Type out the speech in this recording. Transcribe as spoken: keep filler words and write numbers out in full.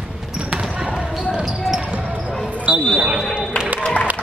哎呀！